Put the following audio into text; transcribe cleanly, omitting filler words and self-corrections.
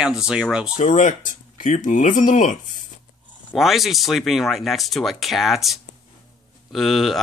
Down to zeros. Correct. Keep living the life. Why is he sleeping right next to a cat?